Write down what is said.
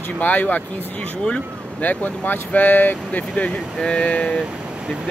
De maio a 15 de julho, né, quando o mar estiver com devida